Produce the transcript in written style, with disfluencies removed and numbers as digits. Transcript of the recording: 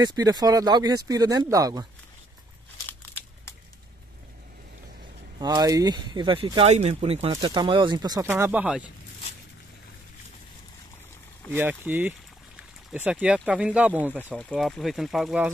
Respira fora d'água e respira dentro d'água. Aí ele vai ficar aí mesmo por enquanto, até tá maiorzinho pra soltar na barragem. E aqui, esse aqui é que tá vindo da bomba, pessoal. Tô aproveitando para aguar as